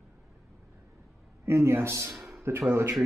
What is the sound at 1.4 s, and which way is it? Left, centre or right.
Speech, right.